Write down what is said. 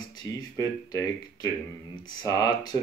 Tief bedeckt im zarten.